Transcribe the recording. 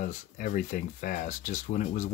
Does everything fast. Just when it was